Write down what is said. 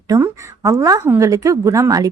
அல்லாஹ் உங்களுக்கு குணம்.